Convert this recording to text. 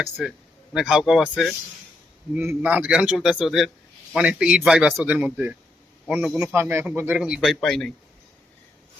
লাগছে, অনেক হাউকাউ আছে, নাচ গান চলতেছে ওদের, মানে একটা ইট ভাইব আছে ওদের মধ্যে। অন্য কোনো ফার্মে এখন পর্যন্ত এরকম ইট ভাইব পাই নাই।